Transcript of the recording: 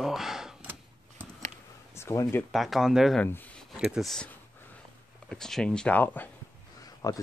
Let's go ahead and get back on there and get this exchanged out. I'll just